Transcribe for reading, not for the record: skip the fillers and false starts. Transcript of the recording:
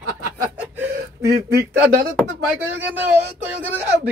Di kandangnya tetep baik kaya ngene, kaya ngene.